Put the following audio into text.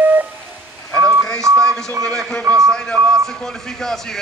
En ook race 5 is onderweg voor zijn laatste kwalificatie.